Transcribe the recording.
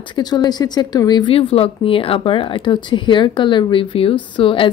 আজকে চলে এসেছি একটা রিভিউ ভ্লগ নিয়ে আবার। এটা হচ্ছে hair colour review. So as